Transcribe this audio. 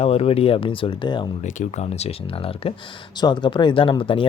வருவடி அப்படின்னு சொல்லிட்டு அவங்களுடைய க்யூட் கான்வர்சேஷன் நல்லாயிருக்கு. ஸோ அதுக்கப்புறம் இதுதான் நம்ம தனியாக.